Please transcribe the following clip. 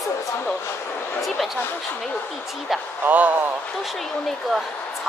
四五层楼呢，基本上都是没有地基的。都是用那个草。